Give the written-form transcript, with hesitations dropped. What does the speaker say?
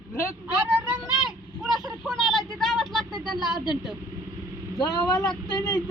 अरे रंग नाही, कुणासरी फोन आलाय, ते जावंच लागतंय त्यांना अर्जंट. जावं लागतंय नाही.